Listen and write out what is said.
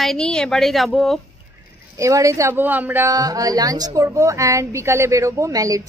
হয়নি, এবারে যাব আমরা লাঞ্চ করব অ্যান্ড বিকালে বেরোবো ম্যালের।